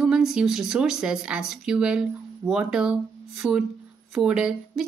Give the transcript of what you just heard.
Humans use resources as fuel, water, food, fodder, which